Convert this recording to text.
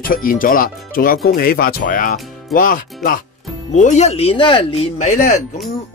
出現咗啦，仲有恭喜發財啊！哇，嗱，每一年咧年尾咧咁。